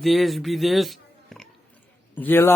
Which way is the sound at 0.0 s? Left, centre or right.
Centre.